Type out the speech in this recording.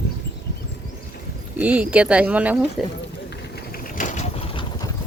ઈ કેતા મને શું છે?